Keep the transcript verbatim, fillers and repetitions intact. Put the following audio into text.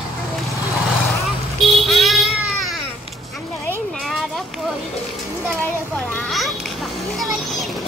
அந்த வழி நேராக போய் இந்த வழியை போகலாம். இந்த வழி.